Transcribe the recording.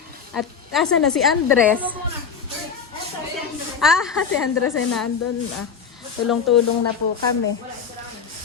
At asa na si Andres? Ah, si Andres ay nandun. Ah, tulong-tulong na po kami.